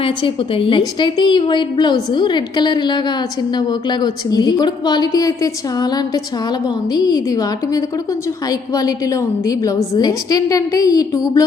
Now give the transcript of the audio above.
Match అయిపోతాయి. Next అయితే ఈ white blouse red colour ఇలాగా చిన్న వర్క్ లాగా వచ్చింది. ఇది కూడా క్వాలిటీ అయితే చాలా అంటే చాలా బాగుంది. ఇది వాటి మీద కూడా కొంచెం హై క్వాలిటీలో ఉంది బ్లౌజ్. నెక్స్ట్ ఏంటంటే ఈ 2.